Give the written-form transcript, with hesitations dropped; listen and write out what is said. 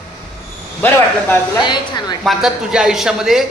बरं वाटलं बाळा तुला? लय छान वाटलं. मात्र तुझ्या आयुष्यामध्ये.